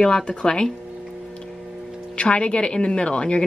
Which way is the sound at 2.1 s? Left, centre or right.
Left.